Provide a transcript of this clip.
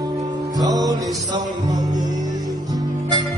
Lonely, stony Monday.